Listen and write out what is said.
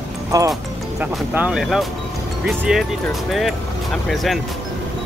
Aw, chang tang leh hlauh. BCA teachers te an present.